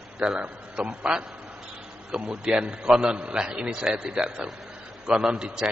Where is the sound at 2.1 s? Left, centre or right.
Right.